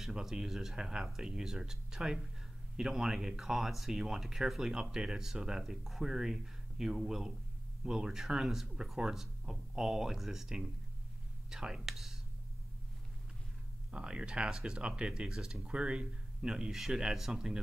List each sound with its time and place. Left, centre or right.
0.0 s speech: centre
13.9 s speech: centre